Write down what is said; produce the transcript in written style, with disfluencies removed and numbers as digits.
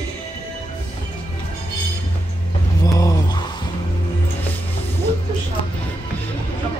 Wow.